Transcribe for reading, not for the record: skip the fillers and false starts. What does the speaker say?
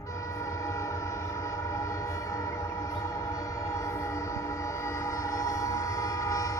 (no speech)